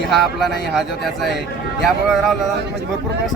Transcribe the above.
हा आपला नाही, हा जो त्याचा आहे. यामुळे राहुल दादा म्हणजे भरपूर.